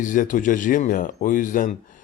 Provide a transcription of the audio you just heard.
İzzet Hocacıyım ya. O yüzden.